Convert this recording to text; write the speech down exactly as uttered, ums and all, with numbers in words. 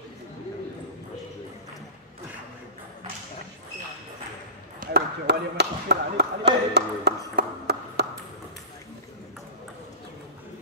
Allez, Walter, allez, on va chercher là, allez, allez. Allez.